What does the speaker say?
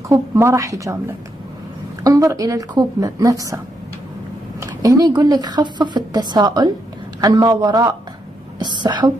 الكوب ما راح يجاملك، انظر إلى الكوب نفسه. هنا يقول لك خفف التساؤل عن ما وراء السحب.